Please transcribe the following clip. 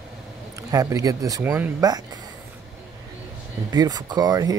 Happy to get this one back. Beautiful card here.